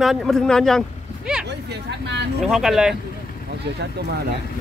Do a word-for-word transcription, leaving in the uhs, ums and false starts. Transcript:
นานมาถึงนานยัง เนี่ย เสียชัดมา ถึงพร้อมกันเลย เอาเสียชัดก็มาเหรอ?